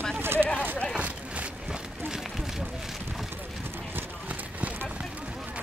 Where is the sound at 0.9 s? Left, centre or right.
Right.